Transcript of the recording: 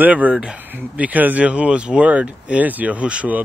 Delivered, because Yahuwah's word is Yahushua.